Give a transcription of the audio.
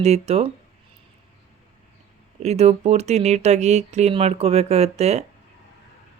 ಬಂದಿತ್ತು. ಇದು ಪೂರ್ತಿ ನೀಟಾಗಿ ಕ್ಲೀನ್ ಮಾಡ್ಕೋಬೇಕಾಗತ್ತೆ.